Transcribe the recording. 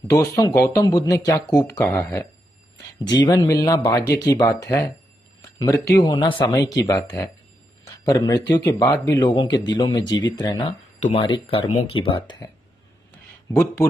दोस्तों, गौतम बुद्ध ने क्या खूब कहा है, जीवन मिलना भाग्य की बात है, मृत्यु होना समय की बात है, पर मृत्यु के बाद भी लोगों के दिलों में जीवित रहना तुम्हारे कर्मों की बात है। बुद्ध।